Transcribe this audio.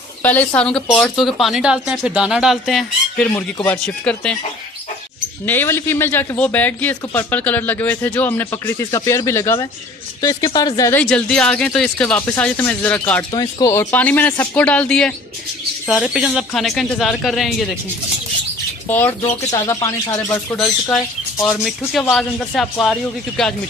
पहले सारों के पॉट्स धो के पानी डालते हैं, फिर दाना डालते हैं, फिर मुर्गी को बाहर शिफ्ट करते हैं। नई वाली फीमेल जाके वो बैठ गई, इसको पर्पल कलर लगे हुए थे जो हमने पकड़ी थी, इसका पेयर भी लगा हुआ है। तो इसके पास ज़्यादा ही जल्दी आ गए तो इसके वापस आ जाते। मैं ज़रा काटता हूँ इसको। और पानी मैंने सबको डाल दिया है, सारे पिजन अब खाने का इंतज़ार कर रहे हैं। ये देखें, पॉट धो के ताज़ा पानी सारे बर्ड्स को डल चुका है। और मिट्ठू की आवाज़ अंदर से आपको आ रही होगी क्योंकि आज मिट्ठू।